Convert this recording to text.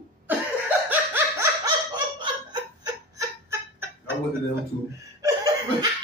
I went to them too.